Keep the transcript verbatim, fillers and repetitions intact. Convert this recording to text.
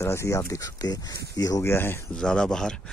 तरह से आप देख सकते हैं ये हो गया है ज़्यादा बाहर।